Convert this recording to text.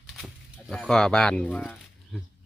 แล้วก็บ้าน